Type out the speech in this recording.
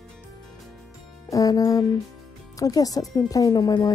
And I guess that's been playing on my mind.